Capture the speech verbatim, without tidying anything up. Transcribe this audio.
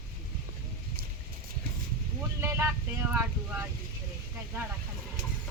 ऊन लय लागतंय वाढू वाढू काय झाडाखाली.